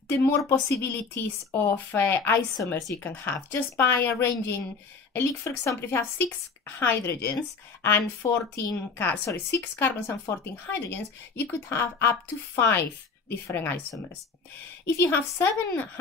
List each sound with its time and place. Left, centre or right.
0.1 s a woman's voice: left